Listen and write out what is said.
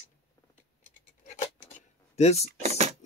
This